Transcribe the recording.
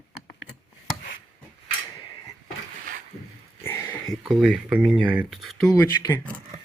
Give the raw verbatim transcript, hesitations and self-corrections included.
І коли поміняю тут втулочки,